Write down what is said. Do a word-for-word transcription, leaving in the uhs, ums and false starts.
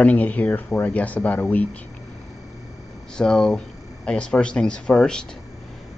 Running it here for, I guess, about a week. So I guess first things first.